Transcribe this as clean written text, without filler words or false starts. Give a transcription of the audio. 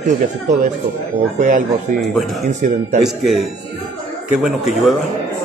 Lluvias y todo esto, o fue algo así incidental? Es que qué bueno que llueva.